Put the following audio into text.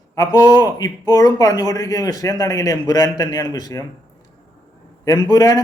അപ്പോൾ ഇപ്പോഴും പറഞ്ഞുകൊണ്ടിരിക്കുന്ന വിഷയം എന്താണെങ്കിൽ എമ്പുരാൻ തന്നെയാണ് വിഷയം. എമ്പുരാൻ.